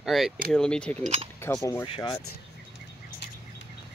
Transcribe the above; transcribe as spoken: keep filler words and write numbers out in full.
All right, here, let me take a couple more shots.